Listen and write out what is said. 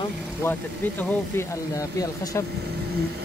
وتثبيته في الخشب.